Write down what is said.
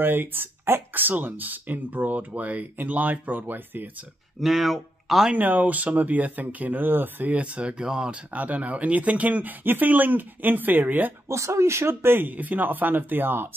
Excellence in Broadway, in live Broadway theatre. Now, I know some of you are thinking, oh, theatre, God, I don't know. And you're thinking, you're feeling inferior. Well, so you should be if you're not a fan of the arts.